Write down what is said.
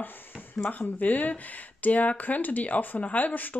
machen will, der könnte die auch für eine halbe Stunde.